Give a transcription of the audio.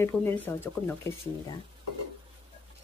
보면서 조금 넣겠습니다.